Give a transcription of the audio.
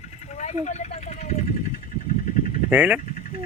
હે લે.